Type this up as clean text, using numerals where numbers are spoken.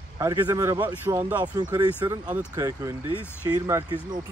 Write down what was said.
Herkese merhaba. Şu anda Afyonkarahisar'ın Anıtkaya köyündeyiz. Şehir merkezine 30